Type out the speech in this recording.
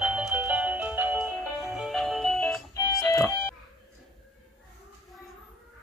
Stop.